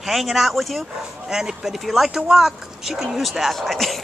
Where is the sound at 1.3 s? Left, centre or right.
Centre.